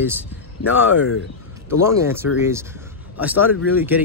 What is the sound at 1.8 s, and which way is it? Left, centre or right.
Speech, centre.